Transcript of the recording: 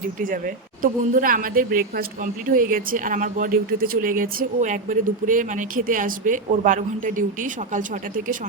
Duty যাবে। তো বন্ধুরা, আমাদের ব্রেকফাস্ট কমপ্লিট হয়ে গেছে আর আমার বর ডিউটিতে চলে গেছে। ও একবারে দুপুরে মানে খেতে আসবে। ওর 12 ঘন্টা ডিউটি, সকাল 6টা থেকে।